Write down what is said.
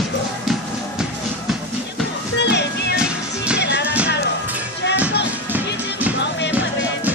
ယခုဆက်လက်နေရာယူချီတက်လာတာကတော့ရန်ကုန်ယဉ်ကျေးမှုမောင်မယ်ဖွဲ့ပဲ။